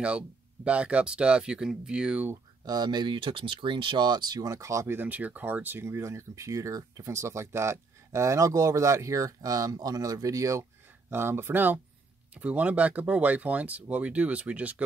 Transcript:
back up stuff. You can view, maybe you took some screenshots, you want to copy them to your card so you can view it on your computer, different stuff like that. And I'll go over that here on another video. But for now, if we want to back up our waypoints, what we do is we just go